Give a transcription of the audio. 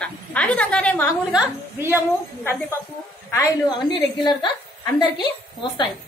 ఆ విధంగానే మామూలుగా బియ్యము, కందిపప్పు, ఆయిల్ అవన్నీ రెగ్యులర్ గా అందరికీ వస్తాయి.